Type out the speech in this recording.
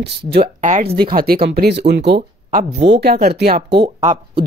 जो एड्स दिखाती है कंपनीज उनको। अब वो क्या करती है आपको, आप